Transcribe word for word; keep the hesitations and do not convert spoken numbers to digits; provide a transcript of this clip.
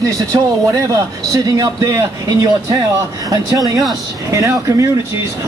At all, whatever, sitting up there in your tower and telling us in our communities.